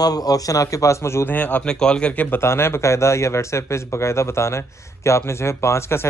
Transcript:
Option आपके पास मौजूद हैं। आपने कॉल करके बताना है बाकायदा, या व्हाट्सएप पे बाकायदा बताना है कि आपने जो है 5 का सेट।